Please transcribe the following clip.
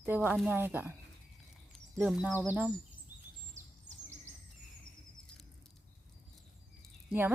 แต่ว่าอันใหญ่ก็เริ่มเน่าไปนำ เนี่ย